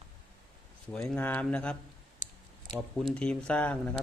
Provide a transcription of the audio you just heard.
สวยงามนะครับ ขอบคุณทีมสร้างนะครับ